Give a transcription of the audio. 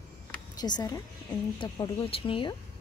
చూసారా ఎంత పొడుగు వచ్చినాయో.